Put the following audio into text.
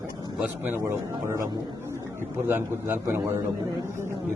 Bus పైన పడడము, tipper దానిపైన పడడము.